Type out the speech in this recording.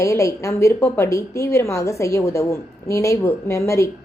செயலை நம் விருப்பப்படி தீவிரமாக செய்ய உதவும். நினைவு மெமரி.